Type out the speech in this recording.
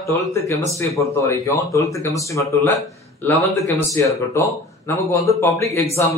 12th கெமிஸ்ட்ரியை பொறுத்த வரைக்கும், 12th chemistry மட்டும் இல்ல, 11th கெமிஸ்ட்ரியா இருக்கட்டும், நமக்கு வந்து பப்ளிக் எக்ஸாம்ல.